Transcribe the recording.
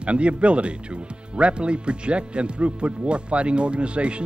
And the ability to rapidly project and throughput warfighting organizations.